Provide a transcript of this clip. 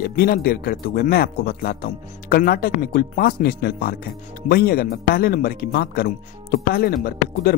बिना देर करते हुए मैं आपको बतलाता हूँ, कर्नाटक में कुल 5 नेशनल पार्क हैं। वहीं अगर मैं पहले नंबर की बात करूं तो पहले नंबर पे।